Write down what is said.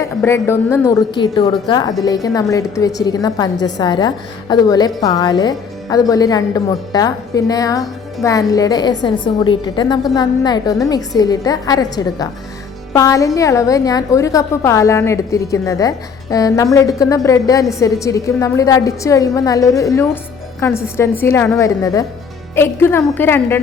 Bread ഒന്ന് നുറുക്കിയിട്ട് കൊടുക്കുക. അതിലേക്ക് നമ്മൾ എടുത്തു വെച്ചിരിക്കുന്ന പഞ്ചസാര, അതുപോലെ പാല്, അതുപോലെ 2 മുട്ട, പിന്നെ ആ വാനിലയുടെ എസൻസും കൂടി ഇട്ടിട്ട് നമുക്ക് നന്നായിട്ടൊന്ന് മിക്സിയിലിട്ട് അരച്ചെടുക്കാം. പാലിന്റെ അളവ് ഞാൻ 1 കപ്പ് പാലാണ് എടുത്തിരിക്കുന്നത്. നമ്മളെടുക്കുന്ന ബ്രെഡ് അനുസരിച്ചിരിക്കും. നമ്മളിത് അടിച്ചു കഴിയുമ്പോൾ നല്ലൊരു ലൂസ് കൺസിസ്റ്റൻസിയിലാണ് വരുന്നത്. എഗ്ഗ് നമുക്ക് 2